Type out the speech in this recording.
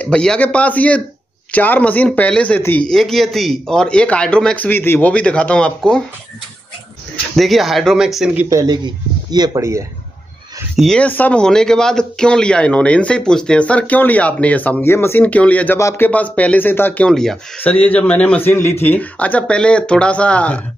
भैया के पास ये 4 मशीन पहले से थी, एक ये थी और एक हाइड्रोमैक्स भी थी, वो भी दिखाता हूँ आपको। देखिए हाइड्रोमैक्स इनकी पहले की ये पड़ी है। ये सब होने के बाद क्यों लिया इन्होंने, इनसे ही पूछते हैं। सर क्यों लिया आपने ये सब, ये मशीन क्यों लिया जब आपके पास पहले से था, क्यों लिया? सर ये जब मैंने मशीन ली थी। अच्छा पहले थोड़ा सा।